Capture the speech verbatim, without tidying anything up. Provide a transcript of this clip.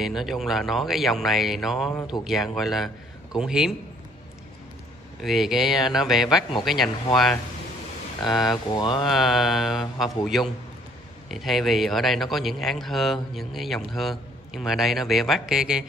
Thì nói chung là nó cái dòng này nó thuộc dạng gọi là cũng hiếm, vì cái nó vẽ vắt một cái nhành hoa à, của à, hoa phù dung. Thì thay vì ở đây nó có những áng thơ, những cái dòng thơ, nhưng mà đây nó vẽ vắt cái cái.